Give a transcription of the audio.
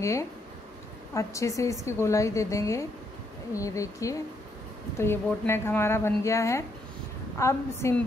अच्छे से इसकी गोलाई दे देंगे। ये देखिए, तो ये बोट नेक हमारा बन गया है। अब।